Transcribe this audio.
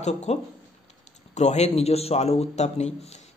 পার্থক্য, গ্রহের নিজস্ব আলো উত্তাপ নেই।